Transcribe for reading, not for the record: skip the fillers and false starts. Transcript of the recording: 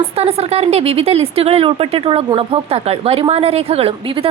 സംസ്ഥാന സർക്കാരിന്റെ വിവിധ ലിസ്റ്റുകളിൽ ഉൾപ്പെട്ടിട്ടുള്ള ഗുണഭോക്താക്കൾ വരുമാന രേഖകളും വിവിധ